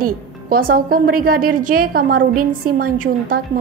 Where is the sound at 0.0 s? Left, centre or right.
Right.